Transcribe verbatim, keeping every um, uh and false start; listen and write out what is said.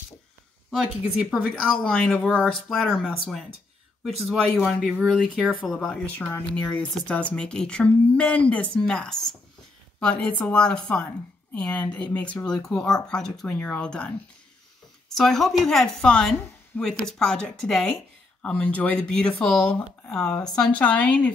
Look, you can see a perfect outline of where our splatter mess went, which is why you want to be really careful about your surrounding areas. This does make a tremendous mess, but it's a lot of fun, and it makes a really cool art project when you're all done. So I hope you had fun with this project today. Um, enjoy the beautiful uh, sunshine.